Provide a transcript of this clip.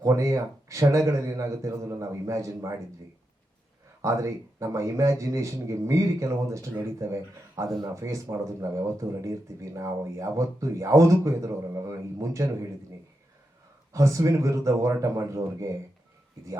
ಕೊನೆಯ ಕ್ಷಣಗಳಲ್ಲಿ ಏನಾಗುತ್ತೆ ಅನ್ನೋದನ್ನು ನಾವು ಇಮ್ಯಾಜಿನ್ ಮಾಡಿದ್ವಿ. ಆದರೆ ನಮ್ಮ ಇಮ್ಯಾಜಿನೇಷನ್ಗೆ ಮೀರಿ ಕೆಲವೊಂದಷ್ಟು ನಡೀತವೆ. ಅದನ್ನು ಫೇಸ್ ಮಾಡೋದಕ್ಕೆ ನಾವು ಯಾವತ್ತೂ ರೆಡಿ ಇರ್ತೀವಿ. ನಾವು ಯಾವತ್ತೂ ಯಾವುದಕ್ಕೂ ಹೆದರೋರಲ್ಲ. ನಾನು ಈ ಮುಂಚೆನೂ ಹೇಳಿದ್ದೀನಿ, ಹಸುವಿನ ವಿರುದ್ಧ ಹೋರಾಟ ಮಾಡಿರೋರಿಗೆ ಇದು.